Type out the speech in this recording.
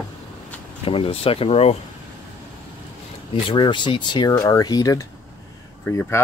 Come into the second row. These rear seats here are heated for your